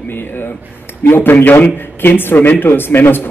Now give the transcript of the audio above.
Mi opinión, qué instrumento es menos.